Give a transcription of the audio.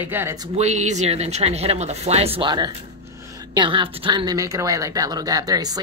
Good. It's way easier than trying to hit them with a fly swatter. You know, half the time they make it away, like that little guy up there, he's sleeping.